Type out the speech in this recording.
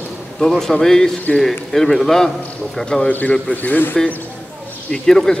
Todos sabéis que es verdad lo que acaba de decir el presidente y quiero que